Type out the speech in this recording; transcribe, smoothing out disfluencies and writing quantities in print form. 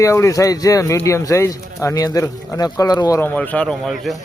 આવડી સાઈઝ છે, medium size આની અંદર, અને કલર વાળો માલ, સારો માલ છે.